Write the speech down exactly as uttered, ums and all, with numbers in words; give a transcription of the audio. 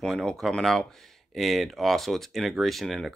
point oh coming out, and also its integration in the